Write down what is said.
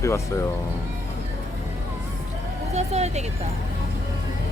왔어요. 모자 써야 되겠다.